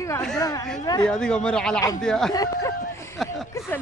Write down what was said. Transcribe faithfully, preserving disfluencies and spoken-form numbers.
Iyo adigoo Mari Cali Cabdi ah. Kusoo.